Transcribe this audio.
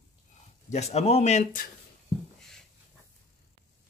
Just a moment.